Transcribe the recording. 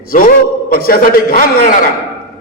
जो पक्षासाठी घाम घालणारा.